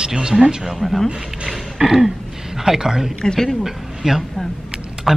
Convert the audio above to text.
Steal some mozzarella right now. Hi, Carly. It's beautiful. Yeah.